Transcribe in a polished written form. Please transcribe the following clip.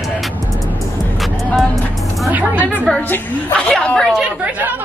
I'm a virgin. Yeah, virgin, virgin.